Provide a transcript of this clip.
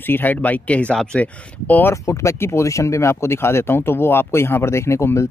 Seat height bike के हिसाब से। और फुटपैक की पोजीशन भी मैं आपको दिखा देता हूँ, तो वो आपको यहाँ पर देखने को मिलती।